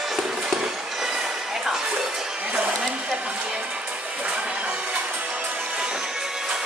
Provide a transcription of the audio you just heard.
还好，还好，我们在旁边，还好。